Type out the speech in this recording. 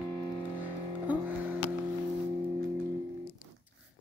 Oh.